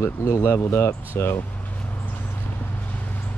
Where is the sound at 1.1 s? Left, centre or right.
Left.